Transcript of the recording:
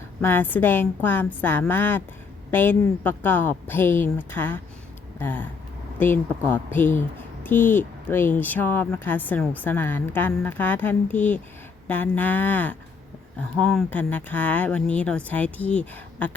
มาแสดงความสามารถเต้นประกอบเพลงนะคะ เต้นประกอบเพลงที่ตัวเองชอบนะคะ สนุกสนานกันนะคะ ท่านที่ด้านหน้า ห้องกันนะคะ วันนี้เราใช้ที่อา